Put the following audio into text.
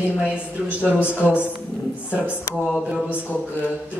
Iz društva rusko, srpsko, beloruskog.